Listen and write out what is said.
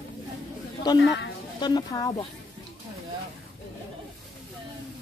ต้นมะพร้าวบอก